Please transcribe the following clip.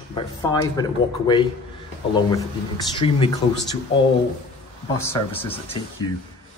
About 5-minute walk away, along with being extremely close to all bus services that take you